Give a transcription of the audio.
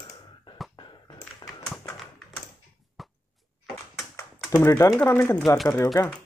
तुम रिटर्न कराने का इंतजार कर रहे हो क्या?